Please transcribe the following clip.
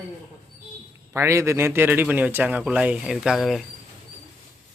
பழையது நேற்றே ரெடி பண்ணி வச்சாங்க குழாய் இதுக்காகவே.